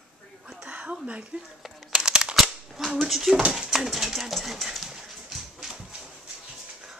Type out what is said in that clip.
What the hell, Megan? Why would you do that? Dun, dun, dun, dun, dun.